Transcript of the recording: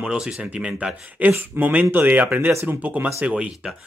Amoroso y sentimental. Es momento de aprender a ser un poco más egoísta.